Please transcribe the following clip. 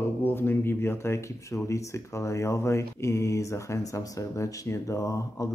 Głównym biblioteki przy ulicy Kolejowej i zachęcam serdecznie do